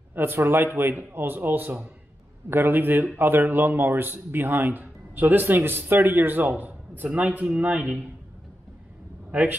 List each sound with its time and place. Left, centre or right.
0.1 s a man's voice: right
9.3 s speech: right